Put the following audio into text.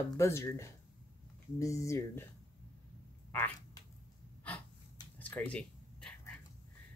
A buzzard. Buzzard. Ah. That's crazy.